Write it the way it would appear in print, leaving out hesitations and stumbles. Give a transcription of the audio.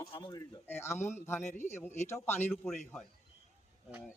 আমন ধানেরই, এবং এটাও পানির উপরেই হয়।